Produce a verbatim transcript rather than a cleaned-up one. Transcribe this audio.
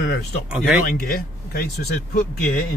No, no, stop. Okay. You're not in gear. Okay, so it says put gear in.